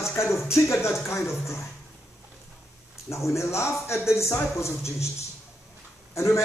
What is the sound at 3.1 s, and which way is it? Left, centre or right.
A man's voice, left.